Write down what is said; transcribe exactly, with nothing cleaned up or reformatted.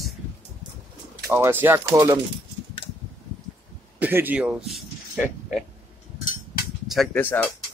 Or as y'all call them, Pidgeos. Check this out.